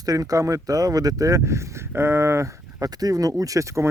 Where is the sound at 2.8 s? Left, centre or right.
Right.